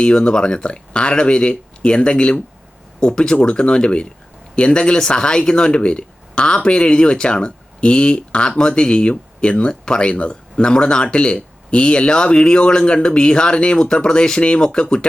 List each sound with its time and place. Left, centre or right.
0.0 s speech: centre